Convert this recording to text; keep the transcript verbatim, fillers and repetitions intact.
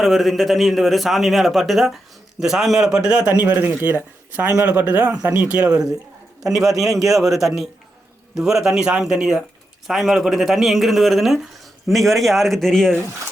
வருது. இந்த தண்ணி இருந்து வருது. சாமி மேலே பட்டு தான், இந்த சாமி மேலே பட்டு தான் தண்ணி வருதுங்க கீழே. சாமி மேலே பட்டு தான் தண்ணி கீழே வருது. தண்ணி பார்த்தீங்கன்னா இங்கே தான் வருது தண்ணி. இது பூரா தண்ணி சாமி தண்ணி தான். சாமி மேலே பட்டு இந்த தண்ணி எங்கேருந்து வருதுன்னு இன்றைக்கி வரைக்கும் யாருக்கும் தெரியாது.